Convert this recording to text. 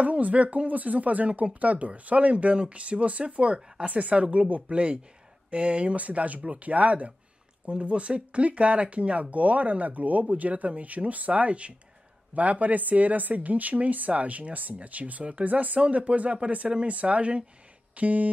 Vamos ver como vocês vão fazer no computador. Só lembrando que se você for acessar o Globoplay em uma cidade bloqueada, quando você clicar aqui em Agora na Globo, diretamente no site, vai aparecer a seguinte mensagem, assim, ative sua localização, depois vai aparecer a mensagem que